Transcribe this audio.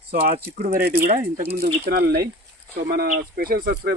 So ఆ చిక్కుడు variety కూడా ఇంతకుముందు విత్తనాలు ఉన్నాయి. సో మన స్పెషల్ సబ్స్క్రైబర్.